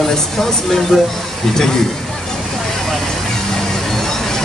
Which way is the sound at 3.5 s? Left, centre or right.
Centre.